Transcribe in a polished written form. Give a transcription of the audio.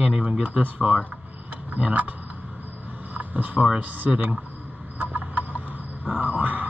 Can't even get this far in it as far as sitting. Oh.